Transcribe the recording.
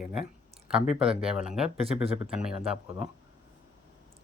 கம்பி பதம் தேவையில்லைங்க, பிசு பிசுப்பு தன்மை வந்தால் போதும்.